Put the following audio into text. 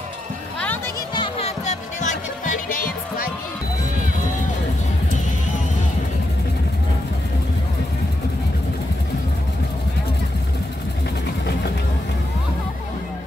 Why don't they get that hyped up and do like them funny dances like?